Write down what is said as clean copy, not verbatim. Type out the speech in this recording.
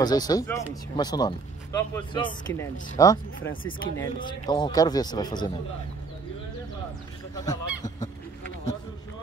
Fazer isso aí? Sim, senhor. Como é seu nome? Francisquinelli. Hã? Francisquinelli. Então eu quero ver se você vai fazer mesmo.